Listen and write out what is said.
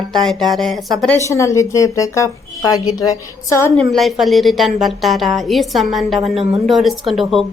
ಮಾಡ್ತಾ ಇದ್ದಾರೆ? ಸಪರೇಷನಲ್ಲಿದ್ದರೆ, ಬ್ರೇಕಪ್ ಆಗಿದ್ದರೆ, ಸೊ ಅವ್ರು ನಿಮ್ಮ ಲೈಫಲ್ಲಿ ರಿಟರ್ನ್ ಬರ್ತಾರಾ? ಈ ಸಂಬಂಧವನ್ನು ಮುಂದುವರಿಸ್ಕೊಂಡು.